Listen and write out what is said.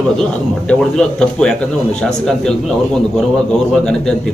ಅದು ಮೊಟ್ಟೆ ಹೊಡೆದಿರೋ ಅದು ತಪ್ಪು. ಯಾಕಂದ್ರೆ ಒಂದು ಶಾಸಕ ಅಂತ ಹೇಳಿದ್ಮೇಲೆ ಅವ್ರಿಗೂ ಒಂದು ಗೌರವ ಘನತೆ ಅಂತ.